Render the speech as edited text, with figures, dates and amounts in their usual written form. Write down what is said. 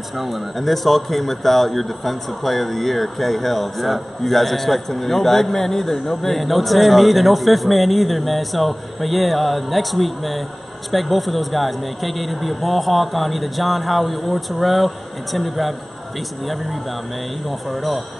It's no limit. And this all came without your Defensive Player of the Year, Kay Hill. So you guys expect him to be back? No big man either. No big. Yeah, no Tim either. No fifth man either, man. So, but yeah, next week, man, expect both of those guys, man. KK to be a ball hawk on either John Howie or Terrell, and Tim to grab basically every rebound, man. He's going for it all.